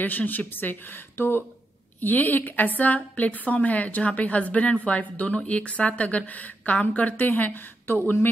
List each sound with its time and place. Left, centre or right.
0.0 s a woman's voice: left